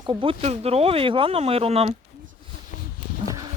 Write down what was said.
Будьте здорові і головне миру нам.